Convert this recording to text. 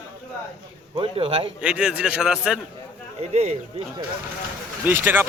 ভাই। এই যে যেটা সাজাচ্ছেন? এই 20 টাকা। 20 টাকা।